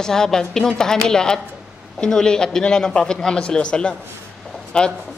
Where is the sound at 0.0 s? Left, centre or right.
Centre.